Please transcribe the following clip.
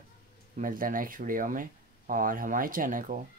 मिलते हैं next video में, और हमारे चैनल को।